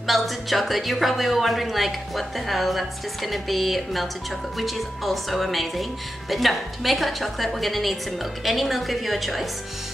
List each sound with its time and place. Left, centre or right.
0.0 s speech: centre